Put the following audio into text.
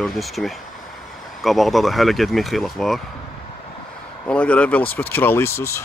Gördüyünüz kimi qabaqda da hələ getmək xeyli var. Ona görə velosiped kiralayırsınız.